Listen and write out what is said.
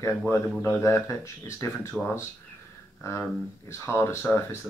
Again, Worthing will know their pitch. It's different to ours. It's harder surface.